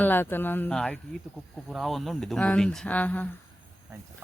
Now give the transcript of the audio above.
ಆತ ನಂದು. ಐಟ್ ಈತು ಕುಕ್ಕು ಪೂರ ಒಂದುಂಡು ದುಂಬು ದಿಂಚಿ. ಹಾ ಹಾ. ಅಂಚ.